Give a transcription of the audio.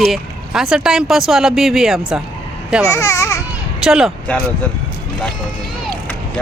आहे. असं टाइमपासवाला बेबी आहे आमचा. त्या बघा, चलो. चालो, चल, दाखव.